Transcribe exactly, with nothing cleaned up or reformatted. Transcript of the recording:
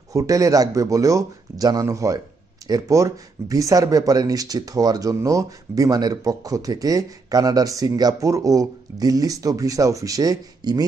হোটেলে রাখবে বলেও জানানো হয়। এরপর ভিসার ব্যাপারে নিশ্চিত হওয়ার জন্য বিমানের পক্ষ থেকে কানাডার সিঙ্গাপুর ও দিল্লিস্থ ভিসা অফিসে ইমেইল।